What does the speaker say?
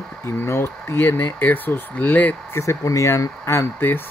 Y no tiene esos LED que se ponían antes.